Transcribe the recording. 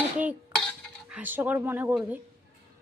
অনেকেই হাস্যকর মনে করবে।